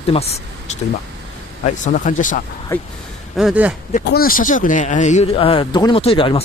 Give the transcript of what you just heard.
ってます。ちょっと今。はい、そんな感じでした。はい。で、この車中泊ね、どこにもトイレありません。